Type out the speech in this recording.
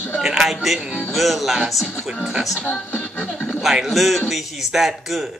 And I didn't realize he quit cussing. Like, literally, he's that good.